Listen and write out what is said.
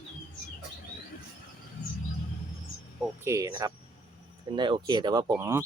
โอเคนะครับ ขึ้นได้โอเค แต่ว่าผม